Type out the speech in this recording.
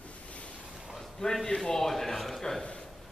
There's plenty of forward there now, that's good.